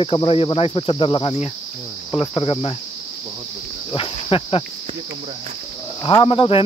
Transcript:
कमरा ये बना, इसमें चादर लगानी है, प्लास्टर करना है। बहुत बढ़िया। ये कमरा है। हाँ, मतलब रहने।